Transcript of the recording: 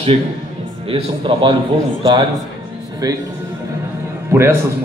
Esse é um trabalho voluntário feito por essas